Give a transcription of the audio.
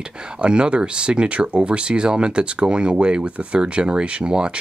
Another signature Overseas element that's going away with the third generation watch.